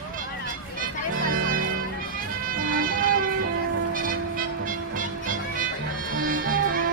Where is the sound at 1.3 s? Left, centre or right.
Right.